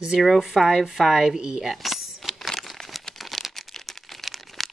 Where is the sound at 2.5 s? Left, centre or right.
Centre.